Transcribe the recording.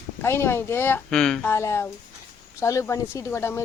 கைனி வாங்கிட்டு அதில் செலவு பண்ணி சீட்டு கொட்டாம.